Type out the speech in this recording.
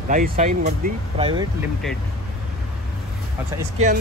Raisine Vardi private limited. अच्छा, इसके अंदर।